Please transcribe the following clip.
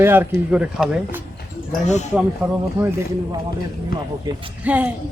আর কি করে খাবে। যাই হোক, তো আমি সর্বপ্রথমে ডেকে নেবো আমাদের মিম আপুকে। হ্যাঁ।